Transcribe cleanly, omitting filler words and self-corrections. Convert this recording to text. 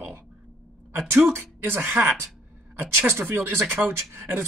A toque is a hat. A Chesterfield is a couch, and it's